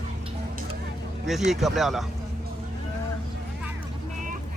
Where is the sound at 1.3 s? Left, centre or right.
Centre.